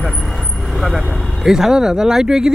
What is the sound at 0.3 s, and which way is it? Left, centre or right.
Vehicle, centre.